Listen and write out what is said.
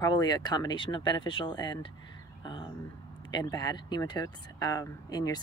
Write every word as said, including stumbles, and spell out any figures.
Probably a combination of beneficial and um, and bad nematodes um, in your